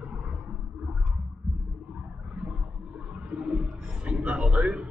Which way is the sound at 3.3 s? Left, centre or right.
Right.